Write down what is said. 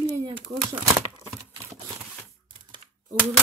1980.